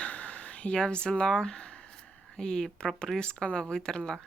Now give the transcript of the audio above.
Я взяла і проприскала, витерла.